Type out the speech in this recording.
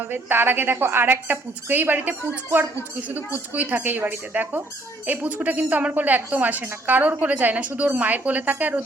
তার আগে দেখো আর একটা পুচকু, এই বাড়িতে পুচকু আর পুচকু, শুধু পুচকুই থাকে এই বাড়িতে। দেখো এই পুচকুটা কিন্তু আমার কোলে একদম আসে না, কারোর কোলে যায় না, শুধু ওর মায়ের কোলে থাকে আর ওর।